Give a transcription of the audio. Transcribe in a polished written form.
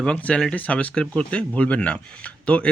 এবং চ্যানেলটি সাবস্ক্রাইব করতে ভুলবেন না। তো।